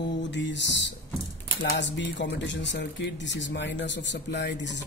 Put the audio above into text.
This class B commutation circuit, this is minus of supply, this is